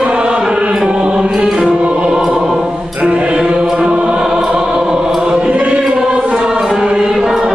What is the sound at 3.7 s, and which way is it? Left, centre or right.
Choir, right.